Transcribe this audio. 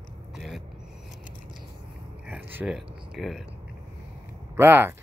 Dead. That's it. Good. Back.